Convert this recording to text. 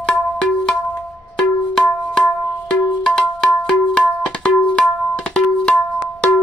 (no speech)